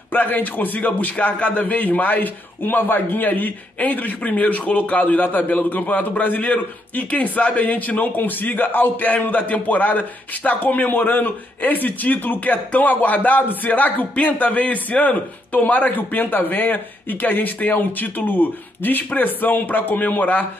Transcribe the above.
Para que a gente consiga buscar cada vez mais uma vaguinha ali entre os primeiros colocados da tabela do Campeonato Brasileiro e quem sabe a gente não consiga, ao término da temporada, estar comemorando esse título que é tão aguardado. Será que o Penta vem esse ano? Tomara que o Penta venha e que a gente tenha um título de expressão para comemorar.